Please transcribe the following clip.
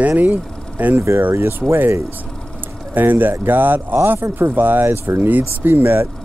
Many and various ways, and that God often provides for needs to be met.